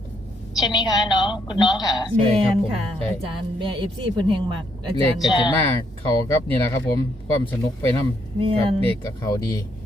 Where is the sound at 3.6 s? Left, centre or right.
Centre.